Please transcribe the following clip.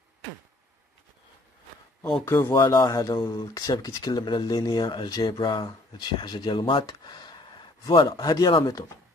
Donc voilà، هذا الكتاب كيتكلم على ال linear algebra، هادشي حاجة ديال ال maths. Voilà، هادي هي la méthode.